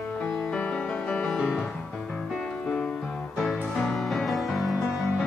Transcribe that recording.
(no speech)